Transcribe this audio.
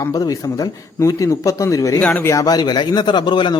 50 പൈസ മുതൽ 131 രൂപ വരെ. ഇതാണ് വ്യാപാരി വില. ഇന്നത്തെ റബ്ബർ വില.